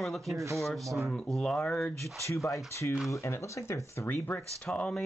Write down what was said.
We're looking for some large 2x2, and it looks like they're 3 bricks tall, maybe.